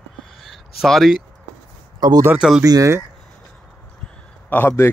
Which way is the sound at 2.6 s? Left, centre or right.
Right.